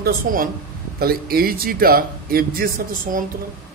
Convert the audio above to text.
সমান, তাহলে এইচইটা এফজি এর সাথে সমান্তরাল।